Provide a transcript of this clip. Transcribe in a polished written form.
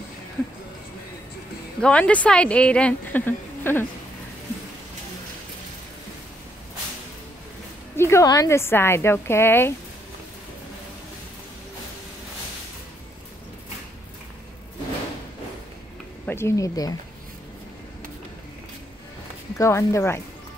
Go on the side, Aiden. You go on the side, okay? What do you need there? Go on the right.